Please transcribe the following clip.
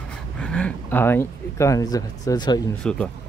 啊，刚才这车运输段。